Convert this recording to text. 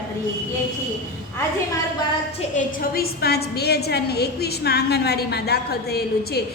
કરીએ છીએ. આજે મારું બાળક છે એ 26/5/2021માં આંગણવાડીમાં દાખલ થયેલું છે.